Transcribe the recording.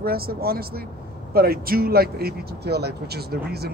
Aggressive, honestly, but I do like the AB2 taillights, which is the reason